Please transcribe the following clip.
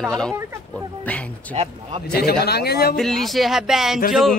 वाला हूँ और बेंच चलेगा। दिल्ली से है बेंचो।